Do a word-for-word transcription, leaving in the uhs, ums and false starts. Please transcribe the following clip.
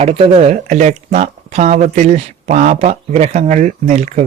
അടുത്തത് ലഗ്നഭാവത്തിൽ പാപഗ്രഹങ്ങൾ നിൽക്കുക.